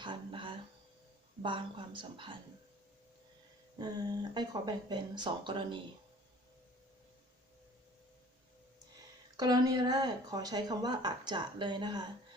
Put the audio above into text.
พันธ์นะคะ บางความสัมพันธ์ ไอ้ขอแบ่งเป็น2กรณี กรณีแรกขอใช้คำว่าอาจจะเลยนะคะ